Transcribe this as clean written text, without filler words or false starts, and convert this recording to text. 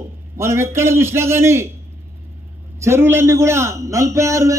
మనం ఎక్కడ చూసినా కానీ చెరువులన్నీ కూడా 46,000.